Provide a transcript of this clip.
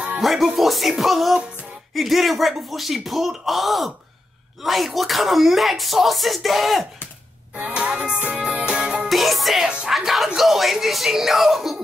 Right before she pull up? He did it right before she pulled up. Like, what kind of Mac sauce is that? He said, I gotta go, and did she know?